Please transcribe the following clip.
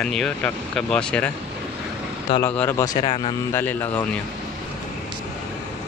हो, टक्क बसेर तल गएर बसेर आनन्दले लगाउने हो।